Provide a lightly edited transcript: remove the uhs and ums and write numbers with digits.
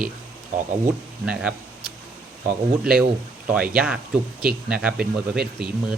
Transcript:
ออกอาวุธนะครับ ออกอาวุธเร็วต่อยยากจุกจิกนะครับ เป็นมวยประเภทฝีมือ